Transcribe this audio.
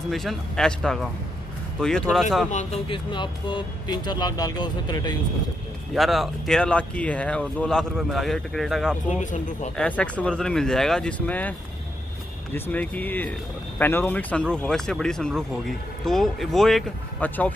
Transmission एस्टा का। तो ये थोड़ा सा मानता हूँ कि इसमें आप 3-4 लाख डाल के उसमें क्रेटा यूज़ कर सकते हैं। यार 13 लाख की है और 2 लाख रुपए मिला के क्रेटा का आपको SX version मिल जाएगा, जिसमें कि पैनोरामिक सनरूफ होगा, इससे बड़ी सनरूफ होगी। तो वो एक अच्छा।